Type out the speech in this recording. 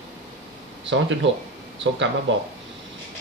2.6 ส่งกลับมาบอก